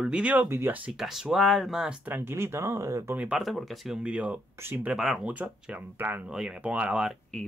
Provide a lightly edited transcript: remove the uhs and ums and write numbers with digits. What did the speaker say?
El vídeo así casual, más tranquilito, ¿no? Por mi parte, porque ha sido un vídeo sin preparar mucho. O sea, en plan, oye, me pongo a grabar y